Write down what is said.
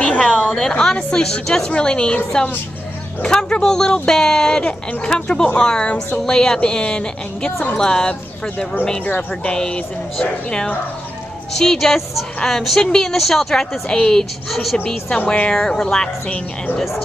Be held, and honestly, she just really needs some comfortable little bed and comfortable arms to lay up in and get some love for the remainder of her days. And, you know, she just shouldn't be in the shelter at this age. She should be somewhere relaxing and just